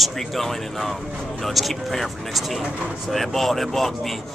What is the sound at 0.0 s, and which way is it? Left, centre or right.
A man's voice, centre.